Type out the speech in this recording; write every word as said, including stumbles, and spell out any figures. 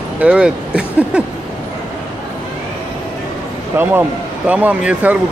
Evet. Tamam. Tamam, yeter bu.